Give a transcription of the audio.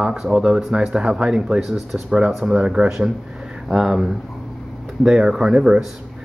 Although it's nice to have hiding places to spread out some of that aggression. They are carnivorous.